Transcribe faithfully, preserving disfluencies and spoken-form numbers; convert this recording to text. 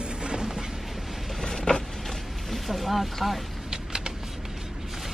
It's a lot of cards.